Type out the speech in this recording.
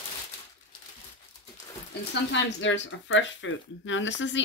And sometimes there's a fresh fruit. Now this is the